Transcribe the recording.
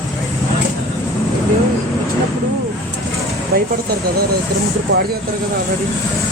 ఇప్పుడు వచ్చినప్పుడు భయపడతారు కదా, ఇద్దరు ముగ్గురు పాడు చేస్తారు కదా ఆల్రెడీ.